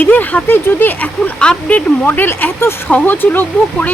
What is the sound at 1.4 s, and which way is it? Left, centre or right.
Speech, centre.